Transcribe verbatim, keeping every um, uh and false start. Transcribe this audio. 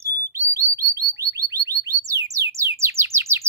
(no speech)